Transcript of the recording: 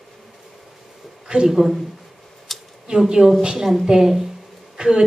그리곤 6.25 피난 때 그